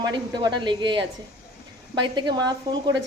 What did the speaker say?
আমারই হুটো বাটা লেগেই আছে। বাড়ি থেকে মা ফোন করেছে।